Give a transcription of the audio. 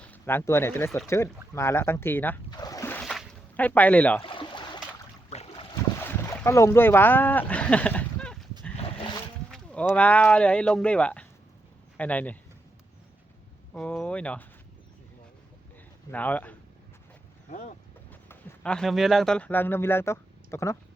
ล้างตัวเนี่ยจะได้สดชื่น มาแล้วทั้งทีนะ ให้ไปเลยเหรอ ก็ลงด้วยวะ โอ้มาเลยให้ลงด้วยวะ ไปไหนนี่ โอ้ยเนาะ หนาวละ อ่ะเนื้อมีแรงตัวล้างเนื้อมีแรงตัวตกเนาะ